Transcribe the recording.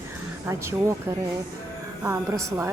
чокери, браслети.